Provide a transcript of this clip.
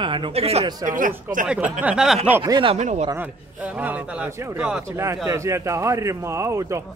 On kerrassaan uskomaton. No, minun vuoro, noin. Minä olin täällä Seuraavaksi lähtee sieltä harmaa auto.